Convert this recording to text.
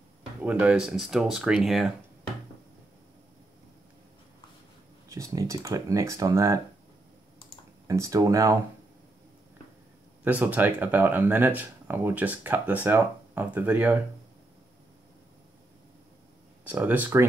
Windows install screen here. Just need to click next on that. Install now. This will take about a minute. I will just cut this out of the video. So this screen